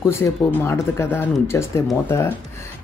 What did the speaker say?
ఎక్కువసేపు మాడదు కదా అని ఉంచేస్తే మూత.